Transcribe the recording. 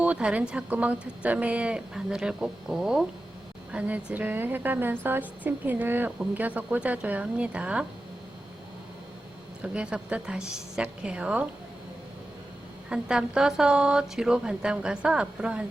다른 찻구멍 첫 점에 바늘을 꽂고 바느질을 해가면서 시침핀을 옮겨서 꽂아줘야 합니다. 여기에서부터 다시 시작해요. 한 땀 떠서 뒤로 반땀 가서 앞으로 한